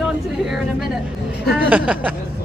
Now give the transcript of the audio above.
On to here in a minute.